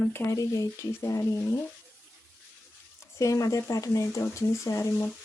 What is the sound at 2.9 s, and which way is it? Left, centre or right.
Speech, left.